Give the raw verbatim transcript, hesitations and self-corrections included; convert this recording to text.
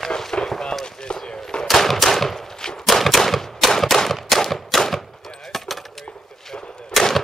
Freshman in college this year, but yeah, high school's crazy competitive.